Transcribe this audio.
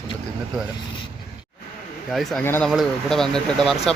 കൊണ്ട് തിന്നിട്ട് വരാം ഗൈസ്. അങ്ങനെ നമ്മൾ ഇവിടെ വന്നിട്ടുണ്ട്. വർഷ.